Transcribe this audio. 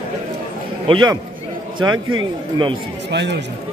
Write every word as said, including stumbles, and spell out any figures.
Hocam sen hangi köyün imamısın? İsmail Hoca.